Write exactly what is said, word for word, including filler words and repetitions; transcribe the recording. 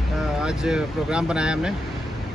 आज प्रोग्राम बनाया हमने।